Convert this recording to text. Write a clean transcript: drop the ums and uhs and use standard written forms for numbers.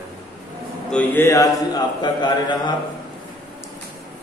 तो ये आज आपका कार्य रहा।